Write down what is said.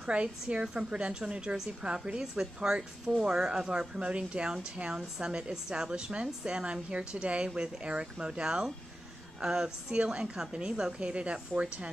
Kreitz here from Prudential New Jersey Properties with part 4 of our Promoting Downtown Summit Establishments, and I'm here today with Eric Modell of Seal and Company, located at 410